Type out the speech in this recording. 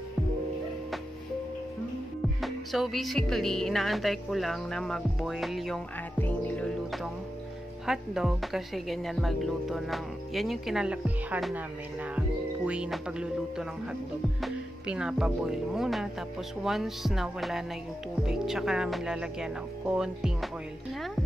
So basically, inaantay ko lang na mag-boil yung ating nilulutong hotdog kasi ganyan magluto ng, yan yung kinalakihan namin na way ng pagluluto ng hotdog. Pinapaboil muna, tapos once na wala na yung tubig, tsaka namin lalagyan ng konting oil. Na?